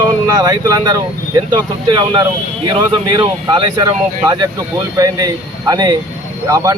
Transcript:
ఉన్న రైతులందరూ ఎంతో తృప్తిగా ఉన్నారు. ఈరోజు మీరు కాళేశ్వరం ప్రాజెక్టు కూలిపోయింది అని.